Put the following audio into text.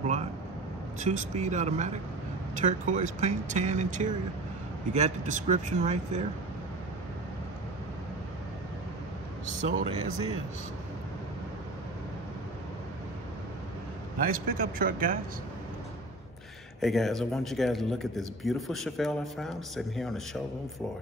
Block, 2-speed automatic, turquoise paint, tan interior. You got the description right there. Sold as is. Nice pickup truck, guys. Hey guys, I want you guys to look at this beautiful Chevelle I found sitting here on the showroom floor.